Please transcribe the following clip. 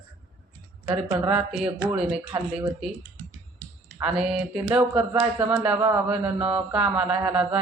तरी पण रात्री एक गोळी मी खाल्ली होती. आणि ते लवकर जायचं म्हणल्या बाबा बहिणीनं कामाला ह्याला.